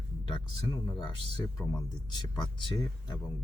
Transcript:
ডাকছেন, ওনারা আসছে, প্রমাণ দিচ্ছে, পাচ্ছে এবং।